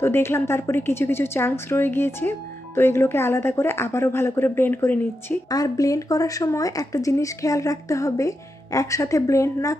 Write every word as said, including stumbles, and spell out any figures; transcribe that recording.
তো দেখলাম তারপরে কিছু কিছু চাংস রয়ে গিয়েছে, তো এগুলোকে আলাদা করে আবারও ভালো করে ব্লেন্ড করে নিচ্ছি। আর ব্লেন্ড করার সময় একটা জিনিস খেয়াল রাখতে হবে, একসাথে ব্লেন্ড না।